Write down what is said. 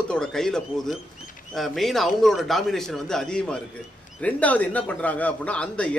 கையில் போகுது. மெயினாக அவங்களோட டாமினேஷன் வந்து அதிகமாக இருக்குது. ரெண்டாவது என்ன பண்ணுறாங்க அப்படின்னா அந்த